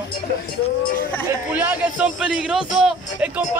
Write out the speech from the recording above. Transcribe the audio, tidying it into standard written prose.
El culiao que son peligrosos es compa.